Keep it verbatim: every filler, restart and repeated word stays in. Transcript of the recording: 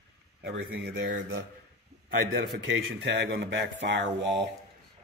Everything there, the identification tag on the back firewall.